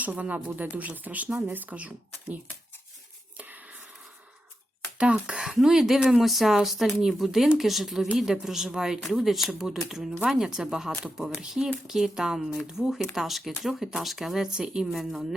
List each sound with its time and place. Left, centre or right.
0.0 s speech: right
4.9 s speech: right
5.5 s a woman's voice: centre
14.8 s a woman's voice: centre